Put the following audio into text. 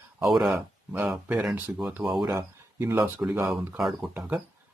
ಅವರ ಪೇರೆಂಟ್ಸಿಗೋ ಅಥವಾ ಅವರ ಇನ್ಲಾಸ್ಗಳಿಗೋ ಆ ಒಂದು ಕಾರ್ಡ್ ಕೊಟ್ಟಾಗ.